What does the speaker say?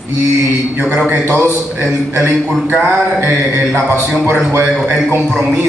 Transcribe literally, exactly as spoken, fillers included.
Y yo creo que todos, el, el inculcar eh, la pasión por el juego, el compromiso.